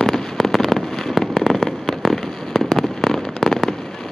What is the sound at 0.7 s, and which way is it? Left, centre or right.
Fireworks, centre.